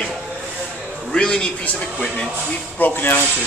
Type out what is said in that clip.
Really neat piece of equipment. We've broken down into the